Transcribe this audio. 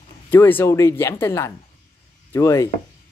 Chúa Giêsu đi giảng tin lành. Chúa ơi.